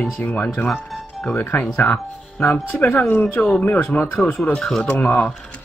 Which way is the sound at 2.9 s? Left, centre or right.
Left.